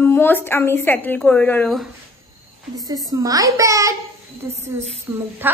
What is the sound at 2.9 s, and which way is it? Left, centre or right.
A woman's voice, centre.